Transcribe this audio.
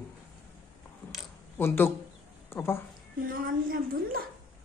Untuk apa? Menuangkan sabun lah.